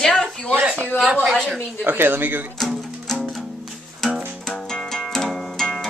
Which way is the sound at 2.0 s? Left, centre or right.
Right.